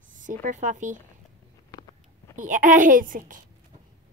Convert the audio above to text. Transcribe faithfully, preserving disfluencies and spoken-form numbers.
Super fluffy. Yeah, it's.